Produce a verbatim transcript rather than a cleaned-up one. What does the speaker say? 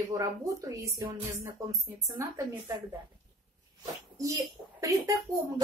Его работу, если он не знаком с меценатами и так далее. И при таком